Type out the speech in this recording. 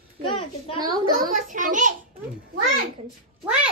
No, no. One. One.